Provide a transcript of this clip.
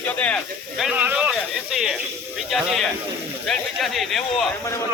75, 3 75, 80, 85, 3 85, 90.